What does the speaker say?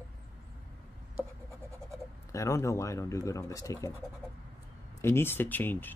I don't know why I don't do good on this ticket. It needs to change.